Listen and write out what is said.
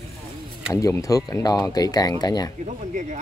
Ảnh dùng thước ảnh đo kỹ càng cả nhà.